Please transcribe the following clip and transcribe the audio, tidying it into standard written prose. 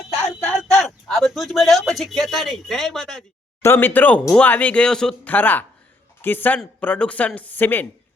તાર તાર તાર આ બધું જ મળે હો, પછી કહેતા નહીં. જય માતાજી. તો મિત્રો, હું આવી ગયો છું થરા કિશન પ્રોડક્શન સિમેન્ટ.